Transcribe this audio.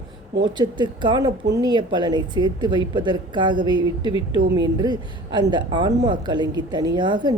மோட்சத்துக்கான புண்ணிய பலனை சேர்த்து வைப்பதற்காகவே விட்டுவிட்டோம் என்று அந்த ஆன்மா கலங்கி தனியாக.